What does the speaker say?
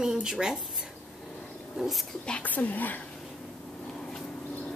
Dress. Let me scoot back some more.